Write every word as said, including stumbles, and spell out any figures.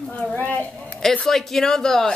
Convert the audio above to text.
All right. It's like, you know, the